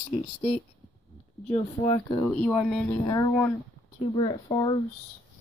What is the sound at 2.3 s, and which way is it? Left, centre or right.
Speech, centre.